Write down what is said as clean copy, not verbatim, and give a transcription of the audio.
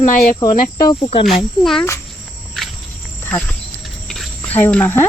নাই এখন একটাও পোকা নাই। না। থাক, খাইও না। হ্যাঁ।